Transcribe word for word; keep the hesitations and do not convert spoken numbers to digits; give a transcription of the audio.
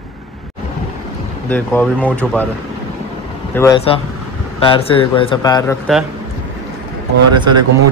देखो अभी मुंह छुपा रहा है, देखो ऐसा पैर से, देखो ऐसा पैर रखता है और ऐसा देखो मुंह।